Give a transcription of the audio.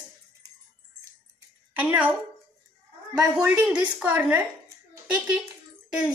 And now by holding this corner, take it till